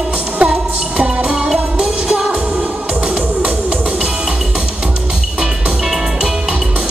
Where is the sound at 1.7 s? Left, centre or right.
Right.